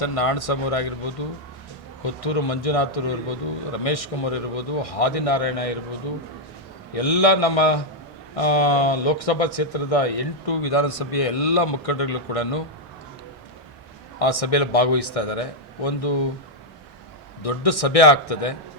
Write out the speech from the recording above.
ನಾರಾಯಣಸ್ವಾಮಿ ಅವರಾಗಿರ್ಬೋದು, ಕೊತ್ತೂರು ಮಂಜುನಾಥರು ಇರ್ಬೋದು, ರಮೇಶ್ ಕುಮಾರ್ ಇರ್ಬೋದು, ಆದಿನಾರಾಯಣ ಇರ್ಬೋದು, ಎಲ್ಲ ನಮ್ಮ ಲೋಕಸಭಾ ಕ್ಷೇತ್ರದ 8 ವಿಧಾನಸಭೆಯ ಎಲ್ಲ ಮುಖಂಡರುಗಳು ಕೂಡ ಆ ಸಭೆಯಲ್ಲಿ ಭಾಗವಹಿಸ್ತಾ ಇದ್ದಾರೆ. ಒಂದು ದೊಡ್ಡ ಸಭೆ ಆಗ್ತದೆ.